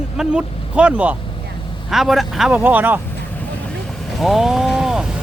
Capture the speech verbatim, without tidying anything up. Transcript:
มันมุดโค่นบ่ หาบ่ได้หาบ่พอเนาะ อ๋อ